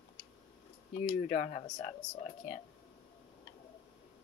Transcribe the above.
You don't have a saddle, so I can't.